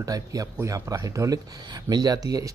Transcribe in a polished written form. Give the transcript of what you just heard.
Type की आपको यहाँ पर हाइड्रोलिक मिल जाती है। इस।